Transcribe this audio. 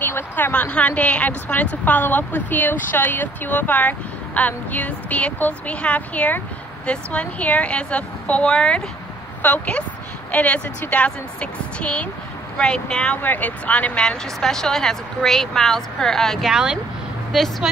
With Clairemont Hyundai, I just wanted to follow up with you, show you a few of our used vehicles we have here. This one here is a Ford Focus. It is a 2016. Right now where it's on a manager special. It has great miles per gallon. This one